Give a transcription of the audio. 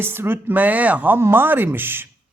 Rütmeye hammar imiş.